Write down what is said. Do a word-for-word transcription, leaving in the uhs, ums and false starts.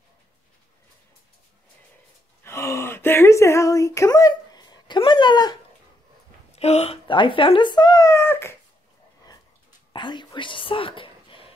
Oh, there's Allie. Come on. Come on, Lala. Oh, I found a sock. Allie, where's the sock?